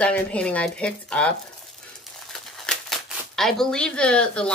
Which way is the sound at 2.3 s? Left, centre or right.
Centre.